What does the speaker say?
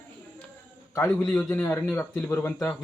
ಕಾಳಿ ಹುಲಿ ಯೋಜನೆ ಅರಣ್ಯ ವ್ಯಾಪ್ತಿಯಲ್ಲಿ ಬರುವಂತಹ.